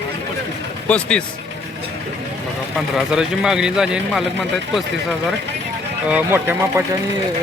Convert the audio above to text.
35. बघा, 15,000ची मागणी झाली आणि मालक म्हणतायत 35,000. मोठ्या मापाच्या आणि.